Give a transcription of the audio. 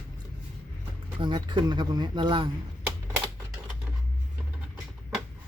ก็งัดขึ้นนะครับตรงนี้ด้านล่าง